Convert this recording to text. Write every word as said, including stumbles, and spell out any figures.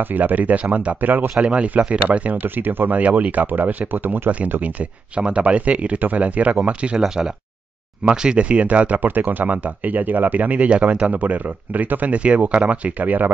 Fluffy, la perrita de Samantha, pero algo sale mal y Fluffy reaparece en otro sitio en forma diabólica por haberse expuesto mucho al ciento quince. Samantha aparece y Richtofen la encierra con Maxis en la sala. Maxis decide entrar al transporte con Samantha. Ella llega a la pirámide y acaba entrando por error. Richtofen decide buscar a Maxis, que había reaparecido.